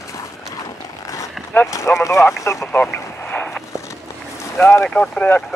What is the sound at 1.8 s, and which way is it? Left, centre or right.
Speech, left.